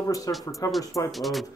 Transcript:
Silver Surfer cover swipe of